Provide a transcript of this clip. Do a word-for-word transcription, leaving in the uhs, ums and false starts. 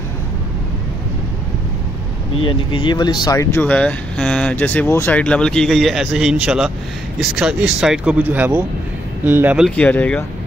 यानी कि ये वाली साइड जो है, जैसे वो साइड लेवल की गई है, ऐसे ही इंशाल्लाह इसका इस साइड को भी जो है वो लेवल किया जाएगा।